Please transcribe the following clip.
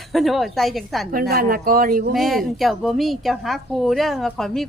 เพิ่นเว้าใส่จังซั่น เพิ่นว่านาคอนี่บ่มี แม่นเจ้าบ่มีเจ้าหาคู่เด้อว่าข่อยมี